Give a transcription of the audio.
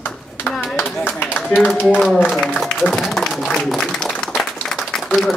Nice. Let's hear it for the Pac-Man, please.